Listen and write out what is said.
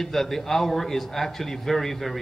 That the hour is actually very, very